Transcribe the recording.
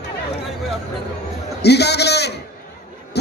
ಈಗಾಗಲೇ.